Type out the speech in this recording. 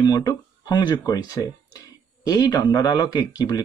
মূৰটোক সংযোগ কৰিছে। এই দণ্ডডালকে কি বুলি?